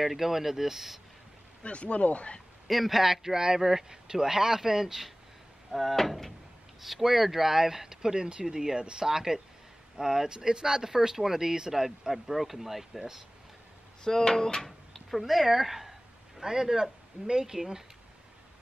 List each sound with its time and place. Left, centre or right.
0.0 s speech: centre
1.6 s speech: left
2.7 s speech: centre
14.0 s speech: centre
15.0 s speech: centre